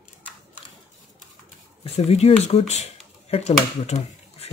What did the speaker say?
If the video is good, hit the like button. If you